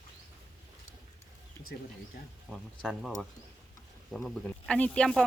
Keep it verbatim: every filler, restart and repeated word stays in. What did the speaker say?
มันเสียบ่ได้จ้า ว่ามันสั่นบ่วะเดี๋ยวมาเบิ่ง อันนี้เตรียมพร้อม